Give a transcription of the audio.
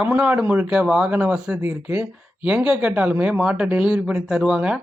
தமிழ்நாடு முழுக்க வாகன வசதி இருக்குது. எங்கே கேட்டாலுமே மாட்டை டெலிவரி பண்ணி தருவாங்க.